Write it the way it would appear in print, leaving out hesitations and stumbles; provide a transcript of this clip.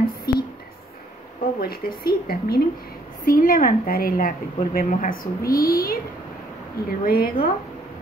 O vueltecitas, miren, sin levantar el lápiz. Volvemos a subir y luego.